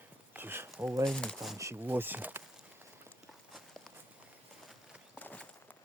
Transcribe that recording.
Ті ж олені там чи лосі.